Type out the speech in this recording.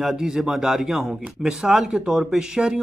बुनियादी जिम्मेदारियां होंगी। मिसाल के तौर पर शहरियों।